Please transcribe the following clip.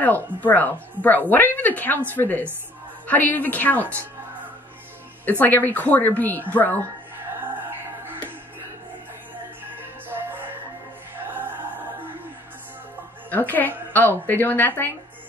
Bro, what are even the counts for this? How do you even count? It's like every quarter beat, bro. Okay. Oh, they're doing that thing?